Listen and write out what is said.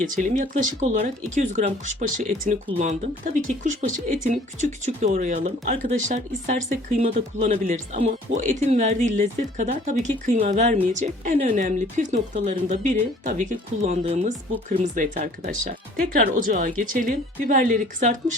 Geçelim. Yaklaşık olarak 200 gram kuşbaşı etini kullandım. Tabii ki kuşbaşı etini küçük küçük doğrayalım. Arkadaşlar, isterse kıyma da kullanabiliriz ama bu etin verdiği lezzet kadar tabii ki kıyma vermeyecek. En önemli püf noktalarında biri tabii ki kullandığımız bu kırmızı et arkadaşlar. Tekrar ocağa geçelim. Biberleri kızartmış.